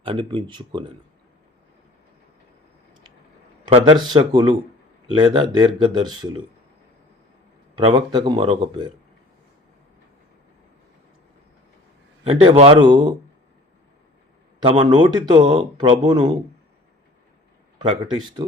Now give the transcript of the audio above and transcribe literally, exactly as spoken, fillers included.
అనిపించుకొనెను. ప్రదర్శకులు లేదా దీర్ఘదర్శులు ప్రవక్తకు మరొక పేరు. అంటే వారు తమ నోటితో ప్రభును ప్రకటిస్తూ.